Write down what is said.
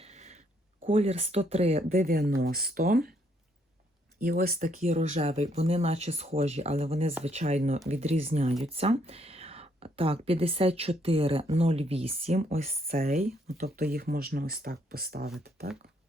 Колір 103,90. І ось такий рожевий. Вони наче схожі, але вони, звичайно, відрізняються. Так, 54,08, ось цей. Ну, тобто їх можна ось так поставити, так?